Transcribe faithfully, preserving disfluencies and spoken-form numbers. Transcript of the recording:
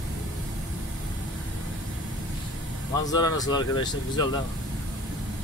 Manzara nasıl arkadaşlar? Güzel değil mi?